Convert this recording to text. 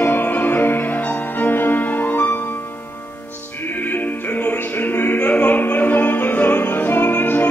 Sie liegt nur schön.